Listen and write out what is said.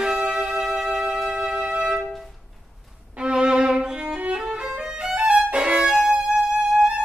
(no speech)